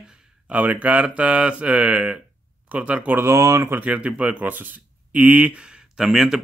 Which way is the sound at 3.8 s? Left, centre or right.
Right.